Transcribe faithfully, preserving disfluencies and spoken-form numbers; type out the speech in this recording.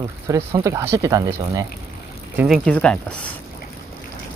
それ、その時走ってたんでしょうね。全然気づかないです。